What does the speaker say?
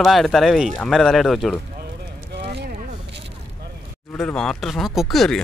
വാ, എടുത്ത് തലേ വെയ്, അമ്മേടെ തലയെടുത്ത് വെച്ചോളൂ. ഇവിടെ ഒരു വാട്ടർ കൊക്ക് കയറി.